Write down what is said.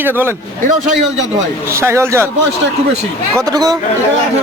জাত বলেন? এটাও শাহিওয়াল জাত ভাই। শাহিওয়াল জাত। বয়সটা একটু বেশি। কতটুকু? এটা।